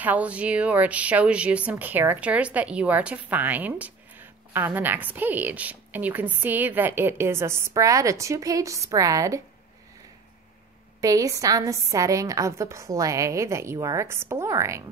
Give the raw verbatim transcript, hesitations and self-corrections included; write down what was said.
Tells you, or it shows you some characters that you are to find on the next page. And you can see that it is a spread, a two-page spread based on the setting of the play that you are exploring.